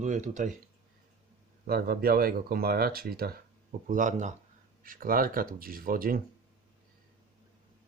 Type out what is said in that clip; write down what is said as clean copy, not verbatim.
Tutaj larwa białego komara, czyli ta popularna szklarka, tudzież wodzień.